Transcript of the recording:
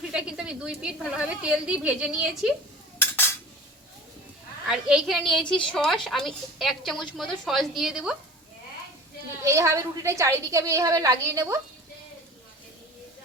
রুটিটা কিন্তু আমি দুই পিঠ ভালোভাবে তেল দিয়ে ভেজে নিয়েছি। আর এইখানে নিয়েছি সস, আমি 1 চামচ মতো সস দিয়ে দেবো। এইভাবে রুটিটা চারিদিকে আমি এইভাবে লাগিয়ে নেব।